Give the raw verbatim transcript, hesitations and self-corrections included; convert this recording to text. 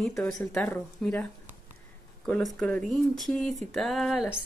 Bonito es el tarro, mirad. Con los colorinchis y tal, así.